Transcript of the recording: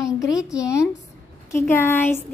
Ingredients. Okay guys,